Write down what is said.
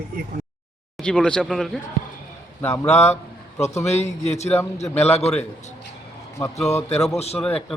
কি বলেছে আপনাদেরকে? না, আমরা প্রথমেই গিয়েছিলাম যে মেলাঘরে মাত্র 13 বছরের একটা।